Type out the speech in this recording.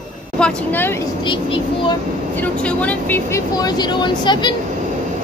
Departing now is 334021 and 334017.